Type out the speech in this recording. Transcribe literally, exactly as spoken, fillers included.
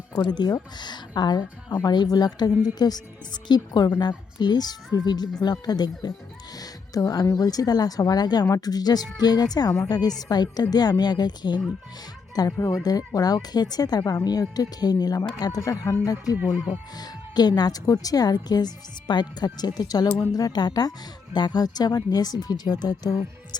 করে দিও। আর আমার এই ব্লগটা কিন্তু কেউ স্কিপ করবে না, প্লিজ ফুল ব্লগটা দেখবে। তো আমি বলছি তাহলে সবার আগে আমার টুটিটা শুকিয়ে গেছে, আমাকে আগে স্প্রাইটটা দিয়ে আমি আগে খেয়ে নিই। তারপর ওদের ওরাও খেয়েছে, তারপর আমিও একটু খেয়ে নিলাম। আর এতটা ঠান্ডা কি বলবো, কে নাচ করছে আর কে স্প্রাইট খাচ্ছে। তো চলো বন্ধুরা, টাটা, দেখা হচ্ছে আবার নেক্সট ভিডিওতে। তো।